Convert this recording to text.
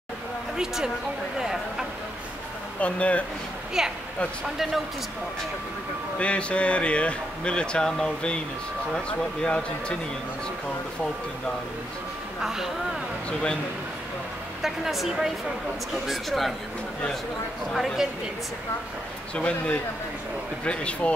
Written over there. On the Yeah, on the notice board. Base area Militar Malvinas. So that's what the Argentinians call the Falkland Islands. Aha. So when Tak nazývají Falklandské ostrovy. Yeah. Argentinci. So when the British